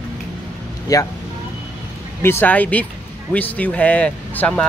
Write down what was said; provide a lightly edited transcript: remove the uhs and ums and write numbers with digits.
Yeah. Beside beef, we still have some.